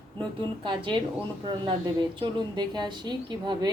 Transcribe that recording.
নতুন কাজের অনুপ্রেরণা দেবে। চলুন দেখে আসি কিভাবে।